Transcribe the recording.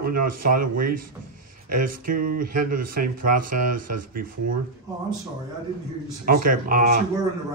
On solid waste is to handle the same process as before. Oh, I'm sorry, I didn't hear you say Okay, solid waste. You were in the right.